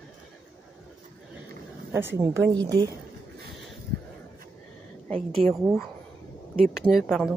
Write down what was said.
Ah, c'est une bonne idée. Avec des roues, des pneus, pardon.